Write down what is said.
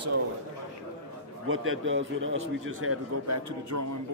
So what that does with us, we just had to go back to the drawing board.